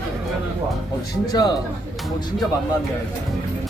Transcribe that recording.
진짜 만만해요.